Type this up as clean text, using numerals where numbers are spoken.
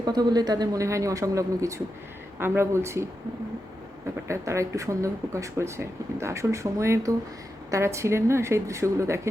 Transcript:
কথা বললে তাদের মনে হয়নি অসংলগ্ন কিছু, আমরা বলছি ব্যাপারটা, তারা একটু সন্দেহ প্রকাশ করেছে আর কি। কিন্তু আসল সময়ে তো তারা ছিলেন না, সেই দৃশ্যগুলো দেখেন।